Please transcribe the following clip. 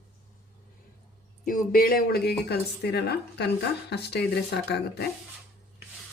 ನೀವು ಬೇಳೆ ಹೋಳಿಗೆಗೆ ಕಲಿಸ್ತೀರಲ್ಲ ಕನಕ, ಅಷ್ಟೇ ಇದ್ದರೆ ಸಾಕಾಗುತ್ತೆ.